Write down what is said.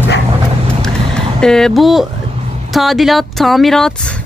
Bu tadilat, tamirat.